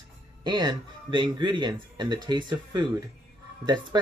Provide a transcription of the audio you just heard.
And the ingredients and the taste of food that